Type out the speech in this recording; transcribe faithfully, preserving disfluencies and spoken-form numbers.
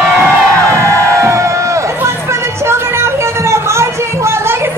This one's for the children out here that are marching, who are legacy.